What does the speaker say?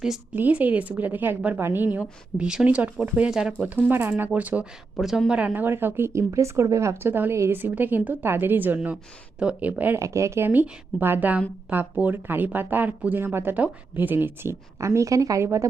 Please please এই রেসিপিটা দেখে একবার বানিয়ে নিও, ভীষণই চটপট হয়ে যায়। যারা প্রথমবার রান্না করছো, প্রথমবার রান্না করে কাউকে ইমপ্রেস করবে ভাবছো, তাহলে এই রেসিপিটা কিন্তু তাদেরই জন্য। তো এবার একে একে আমি বাদাম, পাঁপড়, কারি পাতা আর পুদিনা পাতাটাও ভেজে নিচ্ছি। আমি এখানে কারি পাতা।